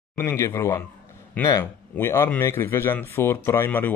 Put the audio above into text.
Morning everyone. Now we are make revision for primary.